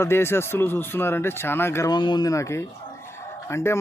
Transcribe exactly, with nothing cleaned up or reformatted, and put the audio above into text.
దేశస్తులు చూస్తున్నారంటే చాలా గర్వంగా ఉంది నాకు. అంటే.